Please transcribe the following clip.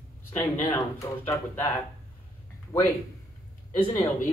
Same now, so we're stuck with that. Wait, isn't it illegal?